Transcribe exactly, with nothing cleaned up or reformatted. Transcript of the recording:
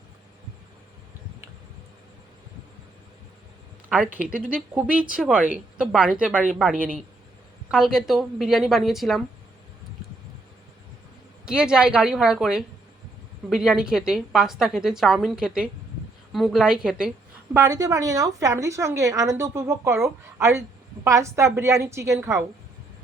আর খেতে যদি খুবই ইচ্ছে করে তো বাড়িতে বাড়ি বানিয়ে নিই। কালকে তো বিরিয়ানি বানিয়েছিলাম। কে যায় গাড়ি ভাড়া করে বিরিয়ানি খেতে, পাস্তা খেতে, চাউমিন খেতে, মুগলাই খেতে? বাড়িতে বানিয়ে নাও, ফ্যামিলির সঙ্গে আনন্দ উপভোগ করো আর পাস্তা, বিরিয়ানি, চিকেন খাও।